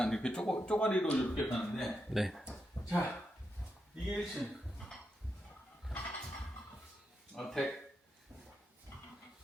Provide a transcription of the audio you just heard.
이렇게 쪼가리로 이렇게 가는데. 네. 자, 이게 1층. Attic.